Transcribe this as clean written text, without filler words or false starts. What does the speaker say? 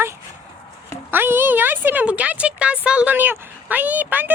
Ay Yasemin bu gerçekten sallanıyor. Ay ben de